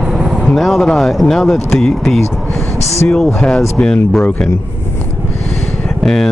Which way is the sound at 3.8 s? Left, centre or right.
Centre.